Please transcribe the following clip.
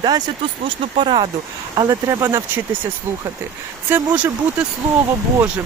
Дасть ту слушну пораду, але треба навчитися слухати. Це може бути Слово Боже.